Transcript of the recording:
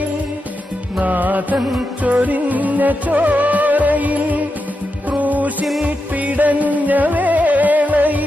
നാഥൻ ചൊരിഞ്ഞ ചോരയിൽ, ക്രൂശിൽ പിടഞ്ഞ വേളയിൽ.